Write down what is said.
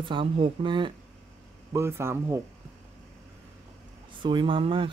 36นะฮะ เบอร์36สวยมาก